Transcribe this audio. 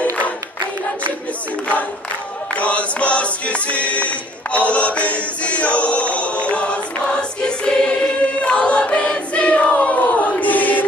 Eğlence misin lan? Gaz maskesi ala benziyor. Gaz maskesi ala benziyor.